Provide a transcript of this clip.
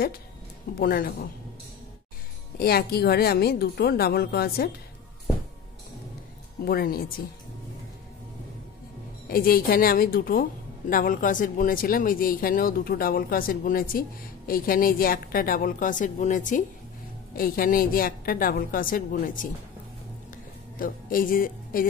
বুনে নেব। এই একই ঘরে আমি দুটো ডাবল ক্রসেট বুনে নিয়েছি। এই যে এইখানে আমি দুটো ডাবল ক্রসেট বুনেছিলাম, এই যে এইখানেও দুটো ডাবল ক্রসেট বুনেছি, এইখানে এই যে একটা ডাবল ক্রসেট বুনেছি, এইখানে এই যে একটা ডাবল ক্রসেট বুনেছি। তো এই যে।